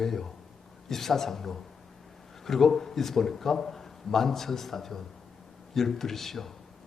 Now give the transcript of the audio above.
24장로. 그리고 이서 보니까 만천 스타디온 12시요.